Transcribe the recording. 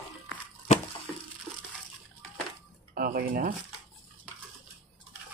Okay na.